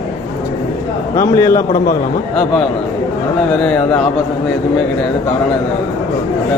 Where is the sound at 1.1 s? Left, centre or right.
Centre.